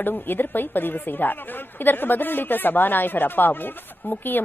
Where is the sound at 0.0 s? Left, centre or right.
Left.